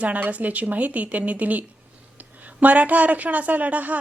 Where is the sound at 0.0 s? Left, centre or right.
Right.